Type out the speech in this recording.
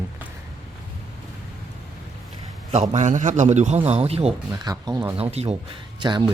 ต่อมานะครับเรามาดูห้องนอนห้องที่6นะครับห้องนอนห้องที่ 6 จะเหมื